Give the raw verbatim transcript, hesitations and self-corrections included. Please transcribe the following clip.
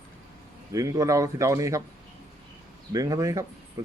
ดึงตัวเราที่เรานี้ครับ ดึงเข้าตรงนี้ครับ